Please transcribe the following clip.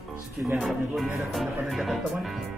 Sikit yang kami ni ada pandai-pandai Jakarta mana?